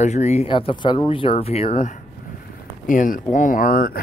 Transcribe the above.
Treasury at the Federal Reserve here in Walmart.